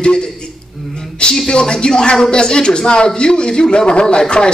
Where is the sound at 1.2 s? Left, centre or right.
Left.